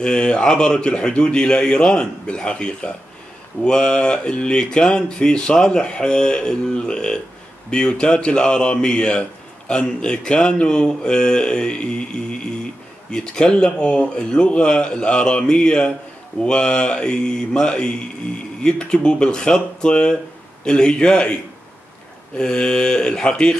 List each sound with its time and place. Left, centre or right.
0.0 s speech: centre
22.4 s speech: centre